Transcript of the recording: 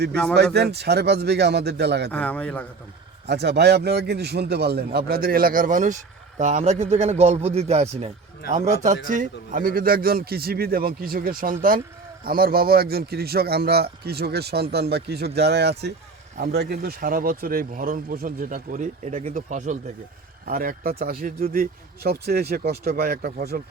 বীজ পাইতেন 5.5 বিঘা আমাদেরটা লাগাতেন। হ্যাঁ, আমি লাগাতাম। আচ্ছা ভাই, আপনারা কিন্তু শুনতে পারলেন আপনাদের এলাকার মানুষ। তা আমরা কিন্তু এখানে গল্প দিতে আসি নাই, আমরা চাচ্ছি, আমি কিন্তু একজন কৃষিবিদ এবং কৃষকের সন্তান, আমার বাবাও একজন কৃষক, আমরা কৃষকের সন্তান বা কৃষক যারাই আছি, আমরা কিন্তু সারা বছর এই ভরণ পোষণ যেটা করি এটা কিন্তু ফসল থেকে। আর একটা চাষির যদি সবচেয়ে সে কষ্ট পায় একটা ফসল।